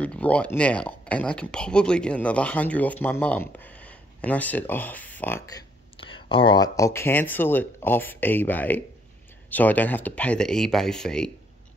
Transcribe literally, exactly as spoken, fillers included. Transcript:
Right now, and I can probably get another hundred off my mum. And I said, oh, fuck. All right, I'll cancel it off eBay so I don't have to pay the eBay fee.